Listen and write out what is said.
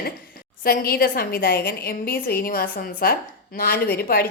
സംഗീത സംവിധായകൻ MB Sreenivasan sir നാലുവരി പാടി.